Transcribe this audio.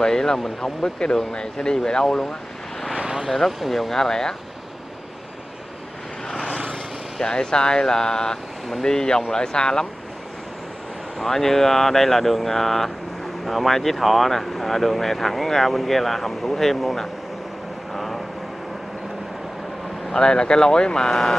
Vậy là mình không biết cái đường này sẽ đi về đâu luôn á. Nó rất là nhiều ngã rẽ. Chạy sai là mình đi vòng lại xa lắm. Đó, như đây là đường Mai Chí Thọ nè, đường này thẳng ra bên kia là hầm Thủ Thiêm luôn nè. Đó. Ở đây là cái lối mà.